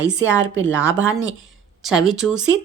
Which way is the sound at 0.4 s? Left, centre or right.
Right.